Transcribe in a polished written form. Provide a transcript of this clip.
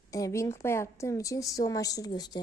1000 kupa yaptığım için size o maçları göstereceğim.